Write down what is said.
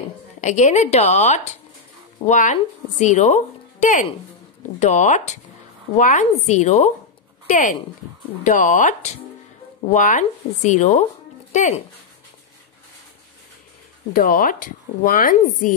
Again a dot, 1 0 10 dot 1 0 10 dot 1 0 10 dot 1 0.